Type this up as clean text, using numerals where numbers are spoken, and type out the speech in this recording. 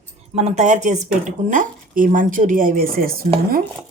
మనం తయారు చేసి పెట్టుకున్న ఈ మంచూరియా వేసేస్తున్నాను.